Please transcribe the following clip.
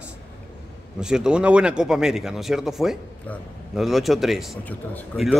¿No es cierto? Una buena Copa América, ¿no es cierto? ¿Fue? Claro. No, el 8-3. 8-3. Y luego